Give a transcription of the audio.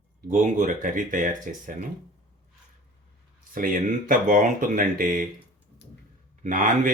గోంగూర curry తయారు చేశాను. అసలు ఎంత బాగుంటుందంటే నాన్ వెజ్.